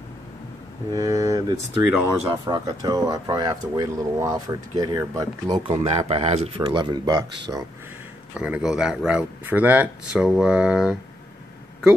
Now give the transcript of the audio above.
And it's $3 off Rockauto. I probably have to wait a little while for it to get here, but local Napa has it for 11 bucks, so I'm gonna go that route for that. So, cool.